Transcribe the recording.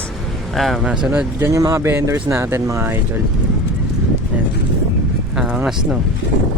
Ah, masunod. Diyan yung mga vendors natin, mga idol. Ayan. Angas, no?